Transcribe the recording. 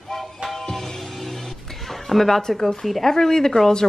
I'm about to go feed Everly. The girls are